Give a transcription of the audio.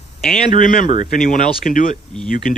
And remember, if anyone else can do it, you can do